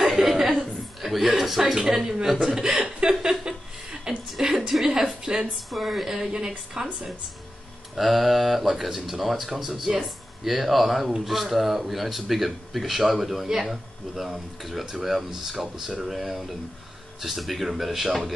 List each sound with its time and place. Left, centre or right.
0.0 s chuckle: centre
1.0 s speech: centre
2.4 s chuckle: centre
4.1 s a sound: centre
5.2 s a sound: right
5.7 s speech: centre
7.9 s speech: centre
9.7 s speech: right
10.4 s speech: centre